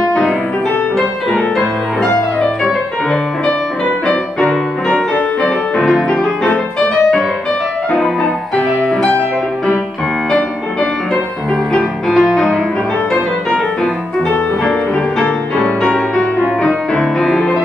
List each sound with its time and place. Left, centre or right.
2.0 s music: centre
11.7 s music: centre
15.9 s music: centre